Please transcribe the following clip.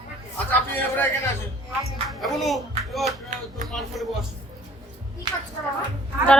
আচ্ছা, আপনি এবারে এখানে আসেন। এখন তোর মার করে বস।